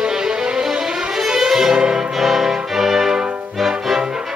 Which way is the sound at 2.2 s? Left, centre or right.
Centre.